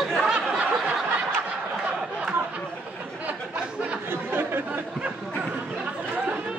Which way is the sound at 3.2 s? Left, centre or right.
Right.